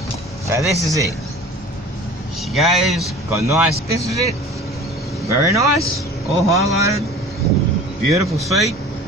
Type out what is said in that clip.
So this is it. She goes, got nice, this is it. Very nice, all highlighted. Beautiful seat.